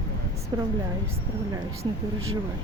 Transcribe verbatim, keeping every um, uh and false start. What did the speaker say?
Справляюсь, справляюсь, не переживай.